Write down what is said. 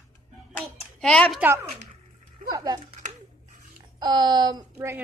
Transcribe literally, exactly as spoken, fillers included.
Wait. Hey, Abby, stop. Stop that. Um, right hand.